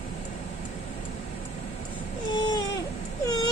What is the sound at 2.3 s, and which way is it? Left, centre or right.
Baby cry, centre.